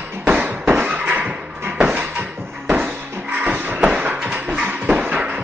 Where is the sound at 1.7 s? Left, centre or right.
Right.